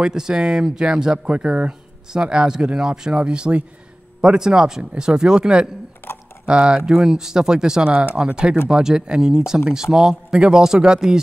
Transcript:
Quite the same, jams up quicker. It's not as good an option, obviously, but it's an option. So if you're looking at doing stuff like this on a tighter budget and you need something small, I think I've also got these.